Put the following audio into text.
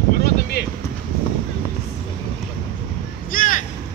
Ворота бей!